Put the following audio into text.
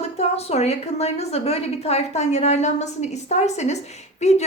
Sonra yakınlarınızla böyle bir tariften yararlanmasını isterseniz video